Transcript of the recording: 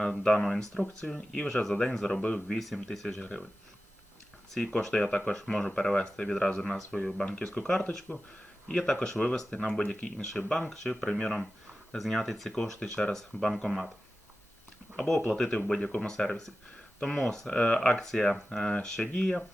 Дану інструкцію і вже за день заробив 8 тисяч гривень. Ці кошти я також можу перевести відразу на свою банківську карточку і також вивести на будь-який інший банк чи, приміром, зняти ці кошти через банкомат або оплатити в будь-якому сервісі. Тому акція ще діє.